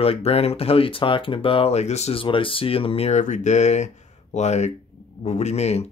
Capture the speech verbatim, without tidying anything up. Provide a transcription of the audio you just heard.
Like, Brandon, what the hell are you talking about? Like, this is what I see in the mirror every day. Like, what do you mean?